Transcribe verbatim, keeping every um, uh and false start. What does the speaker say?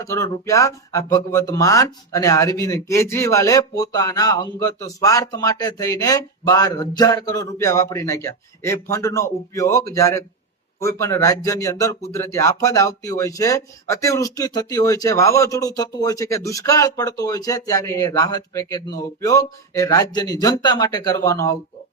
કરોડ રૂપિયા આ ભગવત માન અને અરવિંદ કેજરીવાલે પોતાના અંગત સ્વાર્થ માટે થઈને બાર હજાર કરોડ રૂપિયા વાપરી નાખ્યા. એ ફંડનો ઉપયોગ જ્યારે કોઈ પણ રાજ્યની અંદર કુદરતી આફત આવતી હોય છે, અતિવૃષ્ટિ થતી હોય છે, વાવાઝોડું થતું હોય છે કે દુષ્કાળ પડતો હોય છે, ત્યારે એ રાહત પેકેજનો ઉપયોગ એ રાજ્યની જનતા માટે કરવાનો આવતો.